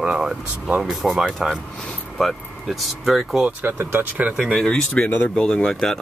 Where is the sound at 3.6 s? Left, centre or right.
Right.